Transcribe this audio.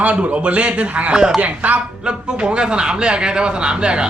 ดูดโอเบอร์เลสในทางอ่ะแย่งตับ แล้วพวกผมก็สนามแรกไงแต่ว่าสนามแรกอ่ะ